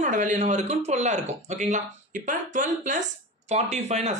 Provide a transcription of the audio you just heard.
Value என்னவா இருக்கும்? 12 இருக்கும். ஓகேங்களா? இப்போ 12 + 45 நான்.